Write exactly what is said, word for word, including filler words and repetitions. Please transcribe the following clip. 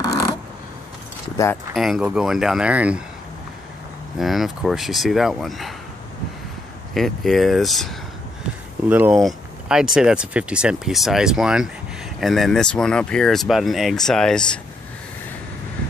That angle going down there, and then of course you see that one. It is little, I'd say that's a fifty cent piece size one. And then this one up here is about an egg size.